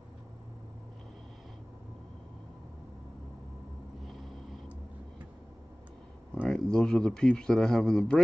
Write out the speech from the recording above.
All right, those are the peeps that I have in the break.